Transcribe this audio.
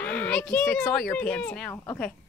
I'm gonna make you fix all your pants now. Okay.